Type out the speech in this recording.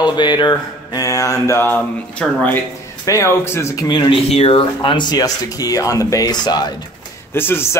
Elevator and turn right. Bay Oaks is a community here on Siesta Key on the bay side. This is a